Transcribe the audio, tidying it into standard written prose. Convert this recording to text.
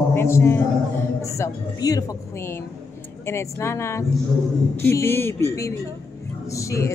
Convention. This is a beautiful queen, and it's Nana Kibibi. She